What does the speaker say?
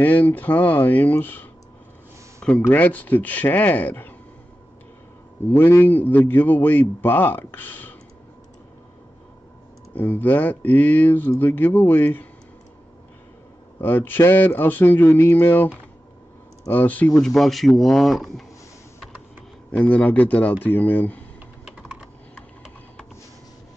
10 times. Congrats to Chad winning the giveaway box. And that is the giveaway. Chad, I'll send you an email. See which box you want. And then I'll get that out to you, man.